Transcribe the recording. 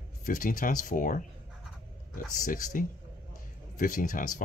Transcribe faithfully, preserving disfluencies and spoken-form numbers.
fifteen times four, that's sixty. fifteen times